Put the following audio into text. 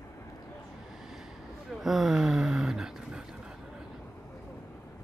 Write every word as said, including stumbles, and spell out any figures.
آه نهضر نهضر.